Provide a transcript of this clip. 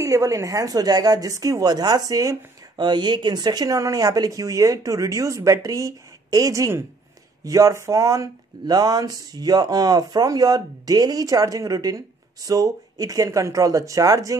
Level enhance हो जाएगा, जिसकी वजह से ये एक इंस्ट्रक्शन उन्होंने यहाँ पे लिखी हुई है, to reduce battery ageing your phone learns from your daily charging routine so it can control the charging.